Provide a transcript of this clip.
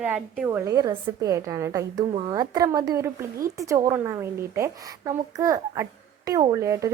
അടിപൊളി റെസിപ്പി ആയിട്ടാണ് കേട്ടോ. ഇത് മാത്രം മതി ഒരു പ്ലേറ്റ് ചോറുണ്ണാൻ വേണ്ടിയിട്ട്. നമുക്ക് അടിപൊളിയായിട്ടൊരു.